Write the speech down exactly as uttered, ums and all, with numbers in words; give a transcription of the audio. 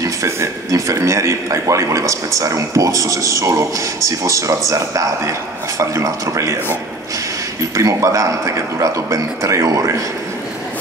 Gli infermieri ai quali voleva spezzare un polso se solo si fossero azzardati a fargli un altro prelievo. Il primo badante che è durato ben tre ore.